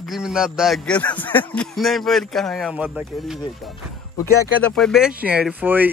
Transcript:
Criminado da queda, que nem foi ele que arranhou a moto daquele jeito, ó. Porque a queda foi bestinha, ele foi.